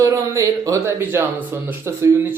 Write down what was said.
Sorun değil. O da bir canlı sonuçta, suyun.